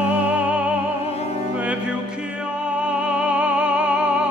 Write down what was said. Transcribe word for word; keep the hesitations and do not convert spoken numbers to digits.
Più chiaro.